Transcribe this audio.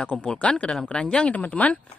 Kita kumpulkan ke dalam keranjang ya teman-teman.